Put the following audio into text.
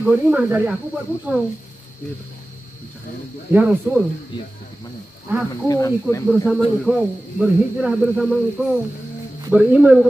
Ghanimah dari aku buat engkau. Ya Rasul, aku ikut bersama engkau, berhijrah bersama engkau, beriman.